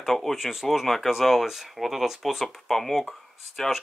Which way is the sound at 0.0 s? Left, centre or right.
Centre.